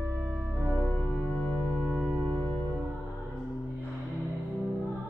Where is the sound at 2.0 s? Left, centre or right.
Centre.